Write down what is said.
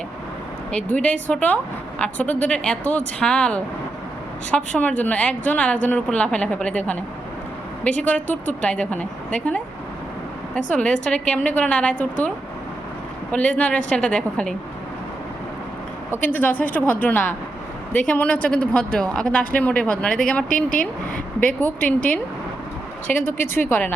এই দুইটাই ছোট, আর ছোটো দুটোর এত ঝাল সব সময়ের জন্য একজন আর একজনের উপর লাফায় লাফায় পড়ে। ওখানে বেশি করে তুরতুরটাই ওখানে দেখো, দেখছো লেজটারে কেমনে করে নাড়ায় তুরতুর। ও লেজ নাড়ার স্টাইলটা দেখো খালি। ও কিন্তু যথেষ্ট ভদ্র না, দেখে মনে হচ্ছে কিন্তু ভদ্র, আর কিন্তু আসলে মোটে ভদ্র না। এদিকে আমার টিন টিন বেকুব টিন টিন, সে কিন্তু কিছুই করে না।